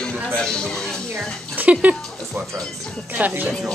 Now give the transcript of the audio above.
Bathroom door in. That's what I try to do. Even if you're